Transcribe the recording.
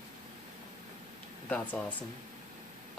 That's awesome.